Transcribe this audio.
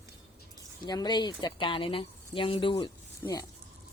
ยังไม่ได้จัดการเลยนะ ยังดูเนี่ย